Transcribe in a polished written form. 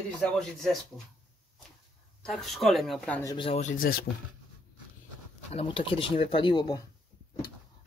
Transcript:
Kiedyś założyć zespół. Tak w szkole miał plany, żeby założyć zespół. Ale mu to kiedyś nie wypaliło, bo